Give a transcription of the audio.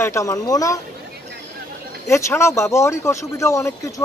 এটা মানব না। এছাড়াও ব্যবহারিক অসুবিধাও অনেক কিছু।